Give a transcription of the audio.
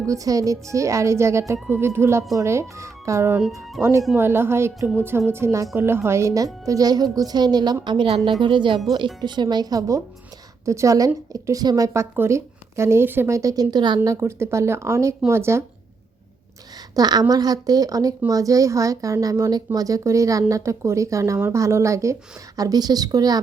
গুছাই নিচ্ছি। আর এই জায়গাটা খুবই ধুলা পড়ে, কারণ অনেক ময়লা হয়, একটু মুছামুছি না করলে হয়ই না। তো যাই হোক, গুছাই নিলাম। আমি রান্নাঘরে যাব, একটু সেমাই খাবো। তো চলেন একটু সেমাই পাক করি, কারণ এই সেমাইটা কিন্তু রান্না করতে পারলে অনেক মজা। তো আমার হাতে অনেক মজাই হয়, কারণ আমি অনেক মজা করেই রান্নাটা করি, কারণ আমার ভালো লাগে। আর বিশেষ করে।